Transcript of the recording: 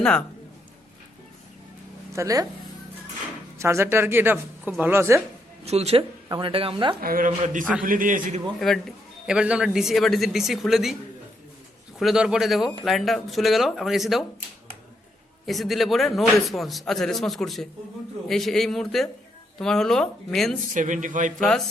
না, তাহলে চার্জারটা আর কি এটা খুব ভালো আছে, চলছে। এখন এটাকে আমরা এবার আমরা ডিসি খুলে দিয়ে এসি দিব। এবার যদি আমরা ডিসি, এবার যদি ডিসি খুলে দিই, খুলে দেওয়ার পরে দেখো লাইনটা চলে গেল। এখন এসি দাও, এসি দিলে পরে নো রেসপন্স। আচ্ছা, রেসপন্স করছে। এই মুহূর্তে তোমার হলো মেন্স 75 প্লাস।